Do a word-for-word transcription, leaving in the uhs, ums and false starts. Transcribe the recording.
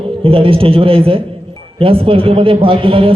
की त्यांनी स्टेजवर यायचं आहे. या स्पर्धेमध्ये भाग घेणाऱ्या.